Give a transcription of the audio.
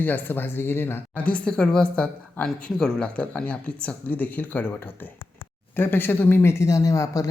जास्त भाजली गेली ना, आधीच ते कडवं असतात, आणखीन कडू लागतात आणि आपली चकली देखील कडवट होते. त्यापेक्षा तुम्ही मेथीदाणे वापरले.